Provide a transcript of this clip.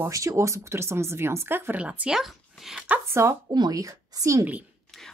U osób, które są w związkach, w relacjach, a co u moich singli.